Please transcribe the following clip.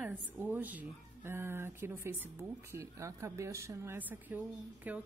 Mas hoje, aqui no Facebook, eu acabei achando essa que eu